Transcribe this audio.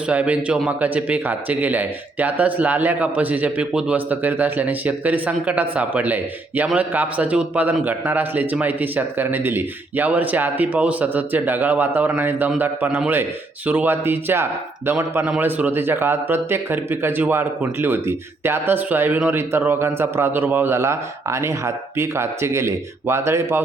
सोयाबीनचे व मकाचे पीक हातचे गेले आहे. त्यातच लाल्या कपाशीचे पीक उद्ध्वस्त करीत असल्याने शेतकरी संकटात सापडले आहे. यामुळे कापसाचे उत्पादन घटणार असल्याची माहिती शेतकऱ्यांनी दिली. यावर्षी अति पाऊस, सततचे ढगाळ वातावरण आणि दमटपणामुळे सुरुवातीच्या काळात प्रत्येक खरीप पिकाची वाढ खुंटली होती. त्यातच सोयाबीनवर इतर रोगांचा प्रादुर्भाव झाला आणि पीक हातचे गेले. वादळी पाऊस.